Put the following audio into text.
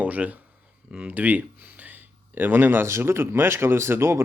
Вже дві. Вони в нас жили тут, мешкали, все добре.